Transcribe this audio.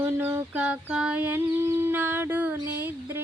కునుకక ఎన్నడు నిద్ర.